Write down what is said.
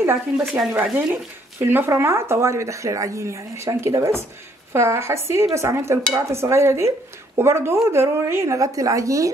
لكن بس يعني بعدين في المفرمة طوالي بدخل العجين يعني عشان كده بس. فحسي بس عملت الكرات الصغيرة دي، وبرضو ضروري نغطي العجين.